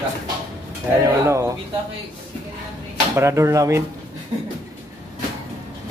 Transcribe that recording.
Ayan yung ano, oh. Parador namin.